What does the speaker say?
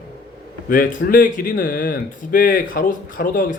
왜? 둘레의 길이는 2배의 가로 더하기.